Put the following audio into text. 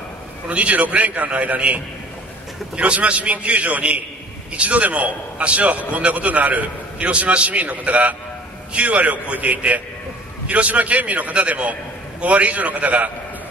この26年間の間に広島市民球場に一度でも足を運んだことのある広島市民の方が9割を超えていて、広島県民の方でも5割以上の方が。